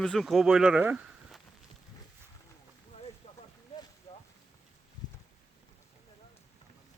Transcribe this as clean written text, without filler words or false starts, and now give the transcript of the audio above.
Bizim kovboyları ha?